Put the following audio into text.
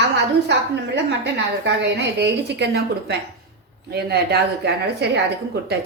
அதுவும் சாப்பிடணுமில்ல மட்டன், அதற்காக. ஏன்னா டெய்லி சிக்கன் தான் கொடுப்பேன் எங்கள் டாகுக்கு. அதனால சரி அதுக்கும் கொடுத்தாச்சு.